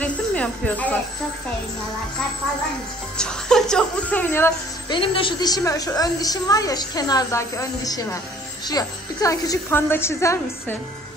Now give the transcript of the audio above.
Resim mi yapıyorsun? Evet, çok seviniyorlar. Kalp falan. Çok, çok mu seviniyorlar? Benim de şu dişime, şu ön dişim var ya, şu kenardaki ön dişime. Şuraya bir tane küçük panda çizer misin?